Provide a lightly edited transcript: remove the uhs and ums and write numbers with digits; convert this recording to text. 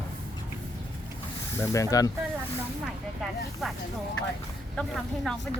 แบ่งๆกัน ต้อนรับน้องใหม่โดยการที่กวาดโชว์ก่อนต้องทำให้น้องเป็น